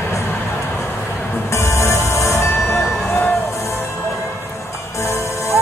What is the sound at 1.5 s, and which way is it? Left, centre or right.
Music, left.